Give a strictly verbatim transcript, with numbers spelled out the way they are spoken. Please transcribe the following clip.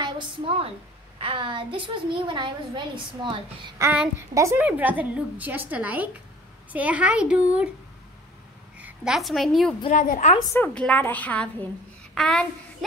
I was small. Uh, this was me when I was really small. And doesn't my brother look just alike? Say hi, dude. That's my new brother. I'm so glad I have him. And